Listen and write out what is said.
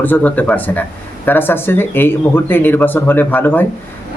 ধরতে পারছে না। তারা চাচ্ছে যে এই মুহূর্তে নির্বাচন হলে ভালো হয়।